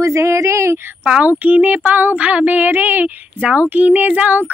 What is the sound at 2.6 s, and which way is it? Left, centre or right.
A woman's voice, right.